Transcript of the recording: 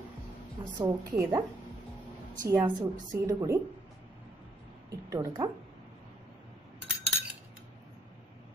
Soak ചെയ്ത chia seed കൂടി ഇട്ട് കൊടുക്കാം.